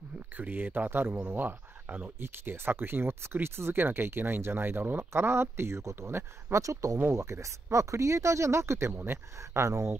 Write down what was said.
クリエイターたるものは、生きて作品を作り続けなきゃいけないんじゃないだろうかなっていうことをね、まあちょっと思うわけです。まあクリエイターじゃなくてもね、